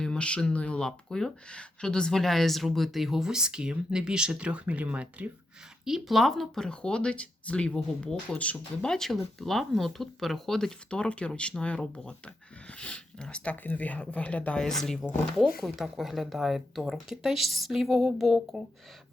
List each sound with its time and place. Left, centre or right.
0.0 s speech: centre; by 5.3 s right
5.8 s speech: centre
6.7 s speech: centre
8.8 s speech: centre
14.6 s speech: centre
15.4 s speech: centre